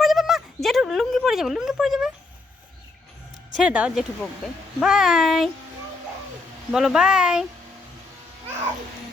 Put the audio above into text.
পড়ে যাবে মা, জেঠু লুঙ্গি পড়ে যাবে, লুঙ্গি পড়ে যাবে। ছেড়ে দাও, জেঠু বকবে। বাই বলো, বাই।